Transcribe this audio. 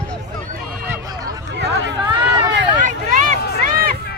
Offside! Ref! Ref!